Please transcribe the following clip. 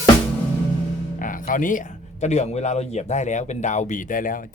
คราวนี้กระเดื่องเวลาเราเหยียบได้แล้วเป็น downbeat ได้แล้ว